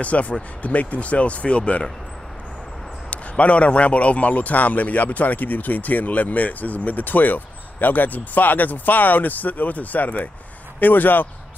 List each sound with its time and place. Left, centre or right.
0.0 s speech: left
3.1 s a man's voice: left